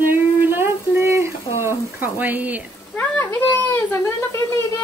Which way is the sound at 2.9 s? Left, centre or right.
Left.